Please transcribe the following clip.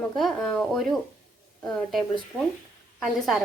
നമുക്ക് 1 table spoon പഞ്ചസാര.